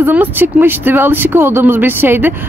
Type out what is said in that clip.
Kızımız çıkmıştı ve alışık olduğumuz bir şeydi.